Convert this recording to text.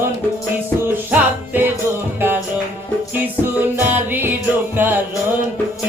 কিছু স্বার্থের কারণ, কিছু নারীর কারণ।